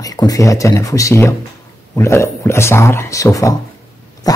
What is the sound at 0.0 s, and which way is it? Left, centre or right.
Speech, centre.